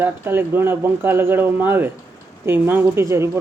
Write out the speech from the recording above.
તાત્કાલિક ધોરણે પંખા લગાડવામાં આવે તેવી માંગ ઉઠી છે. રિપોર્ટ.